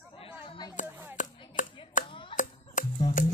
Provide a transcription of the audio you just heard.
ตอนนี้